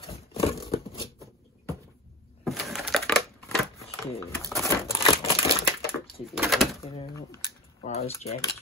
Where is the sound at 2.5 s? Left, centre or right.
Centre.